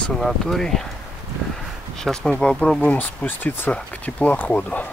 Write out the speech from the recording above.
Санаторий. Сейчас мы попробуем спуститься к теплоходу.